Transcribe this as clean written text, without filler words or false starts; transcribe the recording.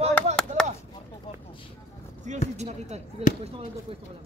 Dalawa. 4-2, 4-2. Sige, sige, di nakita. Sige lang, pwesto ka lang doon, pwesto ka lang.